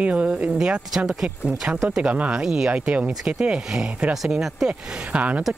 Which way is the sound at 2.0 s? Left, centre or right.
Right.